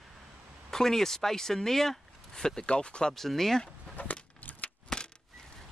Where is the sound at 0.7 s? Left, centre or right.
Centre.